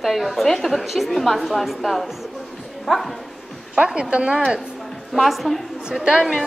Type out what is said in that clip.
Остается. Это вот чисто масло осталось. Пахнет? Пахнет она маслом, цветами.